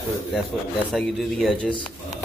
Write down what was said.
That's how you do the edges.